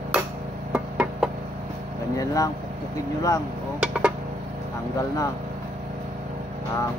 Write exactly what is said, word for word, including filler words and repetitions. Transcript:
Ganyan lang, pukpukin nyo lang. Oh. Tanggal na. Ang